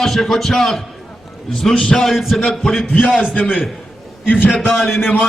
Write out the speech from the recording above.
Наших очах знущаються над політв'язнями, і вже далі немає.